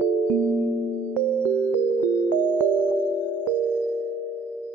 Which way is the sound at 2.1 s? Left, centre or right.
Right.